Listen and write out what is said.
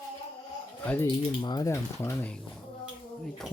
아직 이게 말이 안 통하네, 이거. 이.